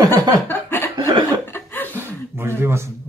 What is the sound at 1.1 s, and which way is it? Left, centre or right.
Chuckle, right.